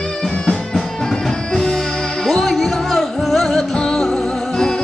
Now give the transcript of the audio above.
我要和他。